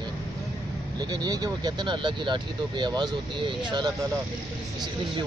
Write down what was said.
लेकिन ये कि वो कहते हैं ना, अल्लाह की लाठी तो बेआवाज़ होती है। इंशाअल्लाह ताला किसी दिन भी।